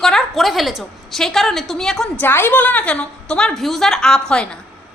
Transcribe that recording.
করার করে ফেলেছো। সেই কারণে তুমি এখন যাই বলো না কেন, তোমার ভিউজ আর আপ হয় না।